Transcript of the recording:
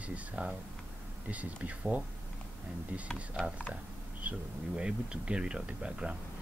This is how, this is before and this is after. So we were able to get rid of the background.